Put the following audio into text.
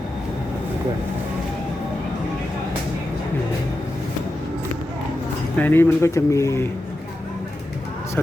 เพื่อน ในนี้มันก็จะมี